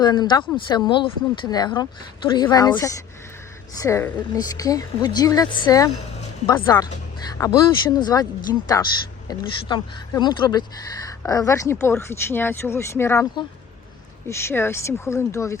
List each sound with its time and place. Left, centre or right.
0.0 s speech: centre